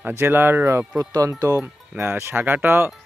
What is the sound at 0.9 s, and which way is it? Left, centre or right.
Speech, right.